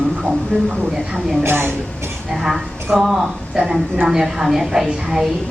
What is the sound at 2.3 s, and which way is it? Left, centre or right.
A woman's voice, centre.